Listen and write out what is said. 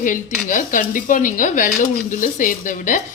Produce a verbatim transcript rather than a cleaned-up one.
ஹெல்த்திங்க. கண்டிப்பாக நீங்கள் வெள்ளை உளுந்துல செய்கிறத விட.